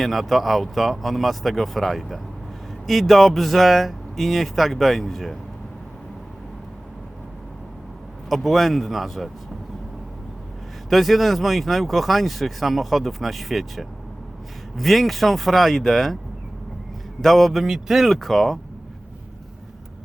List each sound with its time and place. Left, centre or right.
0.0 s speech: centre
8.3 s speech: centre
10.8 s speech: centre
17.2 s speech: centre